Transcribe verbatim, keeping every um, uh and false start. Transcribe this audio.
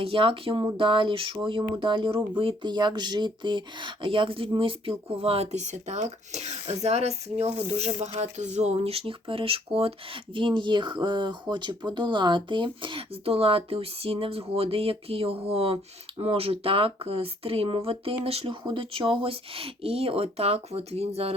Як йому далі, що йому далі робити, як жити, як з людьми спілкуватися. Так? Зараз в нього дуже багато зовнішніх перешкод, він їх е, хоче подолати, здолати усі невзгоди, які його можуть так е, стримувати на шляху до чогось. І отак от він зараз.